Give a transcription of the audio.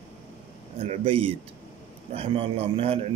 العبيد رحمه الله من أهل.